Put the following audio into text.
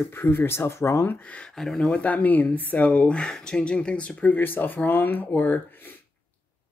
Prove yourself wrong. I don't know what that means. So changing things to prove yourself wrong, or